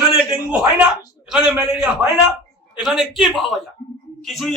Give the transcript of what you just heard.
এখানে ডেঙ্গু হয় না, এখানে ম্যালেরিয়া হয় না, এখানে কি পাওয়া যায়? কিছুই।